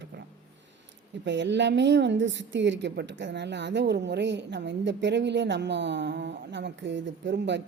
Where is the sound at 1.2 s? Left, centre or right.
Right.